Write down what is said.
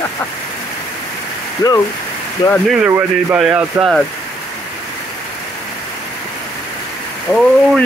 So, but I knew there wasn't anybody outside. Oh.